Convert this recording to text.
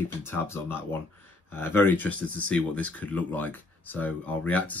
Keeping tabs on that one. Very interested to see what this could look like. So I'll react to